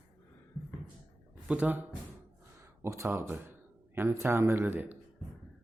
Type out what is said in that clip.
Bu da otaqdır. Yəni təmirlidir.